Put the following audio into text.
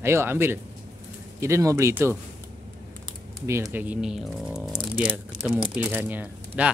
Ayo ambil. Iden mau beli itu. Ambil kayak gini. Oh, dia ketemu pilihannya. Dah.